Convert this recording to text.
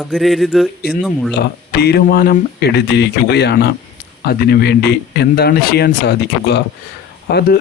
തകരരുത് എന്നുമുള്ള തീരുമാനം എടുത്തിരിക്കുകയാണ്. അതിനുവേണ്ടി എന്താണ് ചെയ്യാൻ സാധിക്കുക? അത്